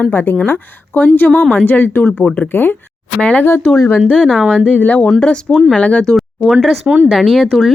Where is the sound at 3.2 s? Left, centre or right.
Left.